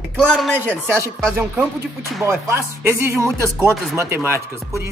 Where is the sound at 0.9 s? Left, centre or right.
Right.